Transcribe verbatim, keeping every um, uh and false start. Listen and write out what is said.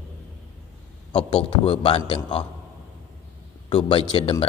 ឪពុកធ្វើបានទាំងអស់ទោះបីជាតម្